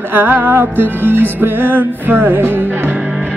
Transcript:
Out that he's been framed.